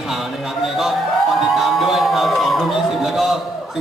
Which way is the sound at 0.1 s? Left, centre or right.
Centre.